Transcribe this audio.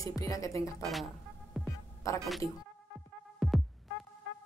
Disciplina que tengas para contigo.